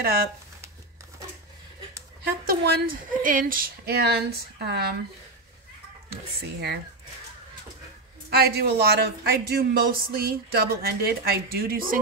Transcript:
It up at the 1 inch, and let's see here. I do mostly double-ended. I do